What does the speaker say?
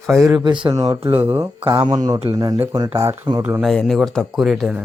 5 rupees నోట్లు common నోట్లేనండి. కొన్ని tractor నోట్లు ఉన్నాయి, అన్నీ కూడా తక్కువ రేటేనండి.